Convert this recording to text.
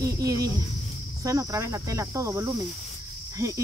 Y dije, suena otra vez la tela a todo volumen.